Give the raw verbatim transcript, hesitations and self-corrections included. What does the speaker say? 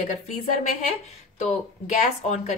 अगर फ्रीजर में है तो गैस ऑन कर।